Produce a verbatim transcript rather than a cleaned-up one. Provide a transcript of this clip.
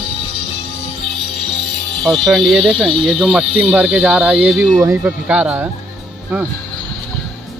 और फ्रेंड ये देख रहे हैं, ये जो मट्टी में भर के जा रहा है ये भी वहीं पे फेंका रहा है। हाँ।